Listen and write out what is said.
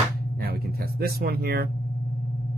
Now we can test this one here.